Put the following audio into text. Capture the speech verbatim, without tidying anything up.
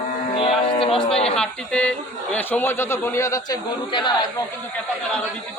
নিয়ে আসছেন অস্থায়ী হাটটিতে। এ, সময় যত গনিয়ে যাচ্ছে, গরু কেনার আগ্রহ কিন্তু ক্রেতাদের আরো বৃদ্ধি।